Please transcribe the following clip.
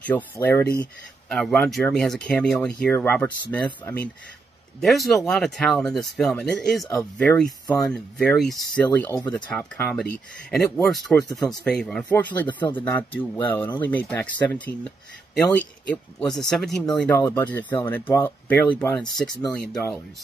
Joe Flaherty, Ron Jeremy has a cameo in here, Robert Smith. I mean, there's a lot of talent in this film, and it is a very fun, very silly, over-the-top comedy, and it works towards the film's favor. Unfortunately, the film did not do well. It only made back 17. It was a $17 million budgeted film, and it barely brought in $6 million.